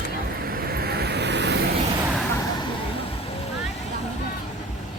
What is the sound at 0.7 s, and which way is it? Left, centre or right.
Vehicle, right.